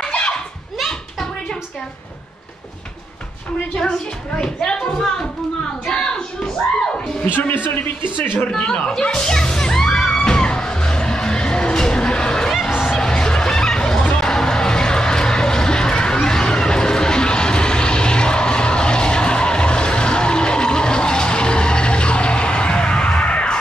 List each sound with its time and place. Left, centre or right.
0.1 s a sound: left
4.4 s speech: left
5.9 s a sound: centre
7.2 s speech: left
8.5 s speech: left
9.0 s music: centre
12.5 s music: centre
13.0 s a sound: centre
14.1 s music: centre